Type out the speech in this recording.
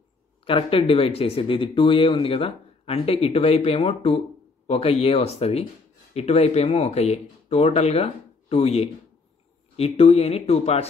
కరెక్ట్గా డివైడ్ చేసేది. ఇది 2a ఉంది కదా, అంటే ఇటువైపు ఏమో 2 ఒక ఏ వస్తుంది, ఇటువైపు ఏమో ఒక ఏ, టోటల్గా 2a. ఈ 2aని 2 పార్ట్స్.